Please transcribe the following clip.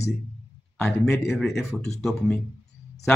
And made every effort to stop me.